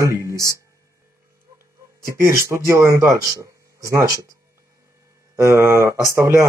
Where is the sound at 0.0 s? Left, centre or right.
Right.